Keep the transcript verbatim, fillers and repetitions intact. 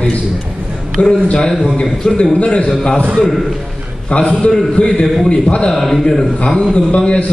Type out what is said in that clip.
있어요. 그런 자연 환경. 그런데 우리나라에서 가수들, 가수들은 거의 대부분이 바다 아니면은 강 근방에서.